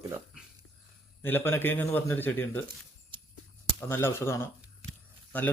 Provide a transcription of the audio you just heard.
നിലപ്പനക്കിഴങ്ങ് എന്ന് പറഞ്ഞൊരു ചെടിയുണ്ട്. അത് നല്ല ഔഷധമാണ്. നല്ല.